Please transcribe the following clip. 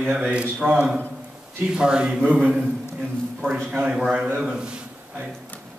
We have a strong Tea Party movement in Portage County where I live, and I